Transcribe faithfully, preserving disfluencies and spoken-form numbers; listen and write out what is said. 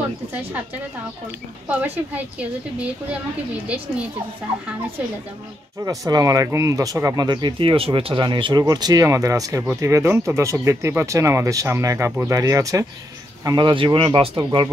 করতে চাই সাথে সাথে তাও করবো। প্রবাসী ভাই কেউ যদি বিয়ে করে আমাকে বিদেশ নিয়ে যেতে চায়, আমি চলে যাবো। দর্শক আসসালামু আলাইকুম। দর্শক আপনাদের প্রীতি ও শুভেচ্ছা জানিয়ে শুরু করছি আমাদের আজকের প্রতিবেদন। তো দর্শক দেখতেই পাচ্ছেন আমাদের সামনে এক আপু দাঁড়িয়ে আছে। আমরা তার জীবনের বাস্তব গল্প।